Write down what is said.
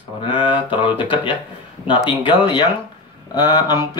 Soalnya terlalu dekat ya. Nah, tinggal yang ampli.